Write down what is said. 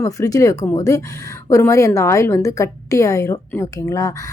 நம்ம ஃப்ரிட்ஜில் வைக்கும்போது ஒரு மாதிரி அந்த ஆயில் வந்து கட்டி ஆயிரும். ஓகேங்களா?